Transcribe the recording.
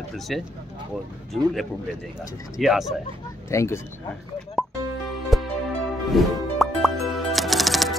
से वो जरूर अप्रूव दे देगा, ये आशा है। Thank you sir.